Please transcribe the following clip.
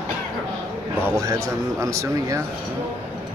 Bobbleheads, I'm assuming, yeah.